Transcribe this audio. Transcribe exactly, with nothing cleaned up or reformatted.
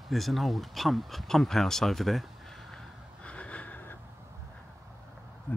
There's an old pump pump house over there.